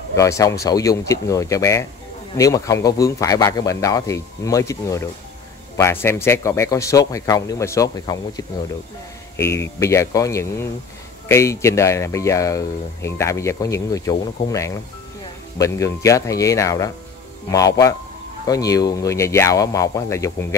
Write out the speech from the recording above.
Rồi xong sổ dung chích ngừa cho bé. Nếu mà không có vướng phải ba cái bệnh đó thì mới chích ngừa được. Và xem xét coi bé có sốt hay không, nếu mà sốt thì không có chích ngừa được. Thì bây giờ có những cái trên đời này, bây giờ hiện tại bây giờ có những người chủ nó khốn nạn lắm, bệnh gần chết hay như thế nào đó. Một á, có nhiều người nhà giàu á, một á là dục cùng.